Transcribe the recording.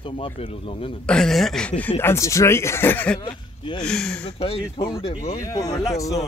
So my beard was long, isn't it? And straight. Yeah, he's okay. He's combed it, bro. He's put relaxer.